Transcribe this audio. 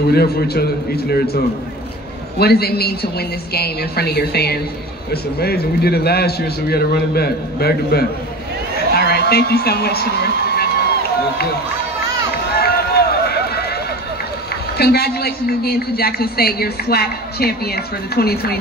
We're there for each other each and every time. What does it mean to win this game in front of your fans? It's amazing. We did it last year, so we had to run it back, back to back. All right. Thank you so much, Shedeur. Congratulations again to Jackson State, your SWAC champions for the 2020.